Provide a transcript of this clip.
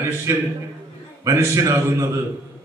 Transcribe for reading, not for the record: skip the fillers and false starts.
മനുഷ്യൻ മനുഷ്യനാകുന്നത്.